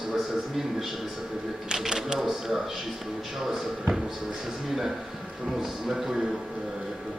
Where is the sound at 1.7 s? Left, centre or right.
Centre.